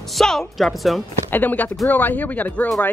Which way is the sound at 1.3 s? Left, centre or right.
Left.